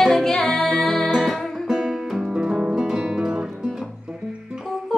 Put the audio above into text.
Again.